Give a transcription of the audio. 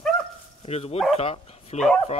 Here's a woodcock, flew up.